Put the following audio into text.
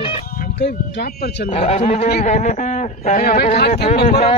हम कहीं टॉप पर चल रहे हैं, तुम ठीक? अरे, अबे कहा कि नंबर।